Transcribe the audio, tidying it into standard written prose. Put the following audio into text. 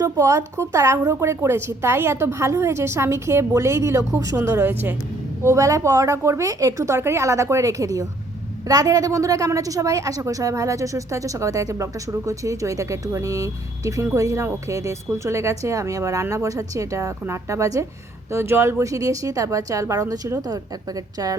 পদ খুব তাড়াহুড়ো করে করেছি, তাই এত ভালো হয়েছে। স্বামী খেয়ে বলেই দিল খুব সুন্দর হয়েছে। ও বেলায় পরোটা করবে, একটু তরকারি আলাদা করে রেখে দিও। রাধে রাধে বন্ধুরা, কেমন আছো সবাই? আশা করি সবাই ভালো আছো, সুস্থ আছো। সকাল থেকে ব্লগটা শুরু করছি। জয়িতাকে একটুখানি টিফিন করে দিয়েছিলাম, ও খেয়ে দিয়ে স্কুল চলে গেছে। আমি আবার রান্না বসাচ্ছি, এটা এখন 8টা বাজে। তো জল বসিয়ে দিয়েছি, তারপর চাল বাড়ন্ত ছিল, তো এক প্যাকেট চাল।